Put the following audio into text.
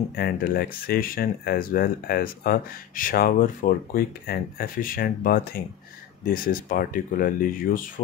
and relaxation, as well as a shower for quick and efficient bathing. This is particularly useful.